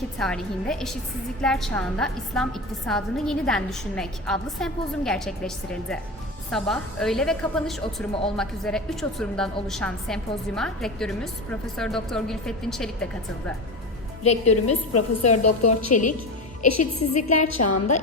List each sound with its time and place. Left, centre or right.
0.2 s a woman's voice: centre
6.5 s a woman's voice: centre
14.5 s a woman's voice: left